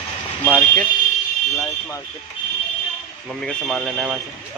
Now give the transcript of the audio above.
Market, Reliance market, mummy का सामान लेना है वहाँ से।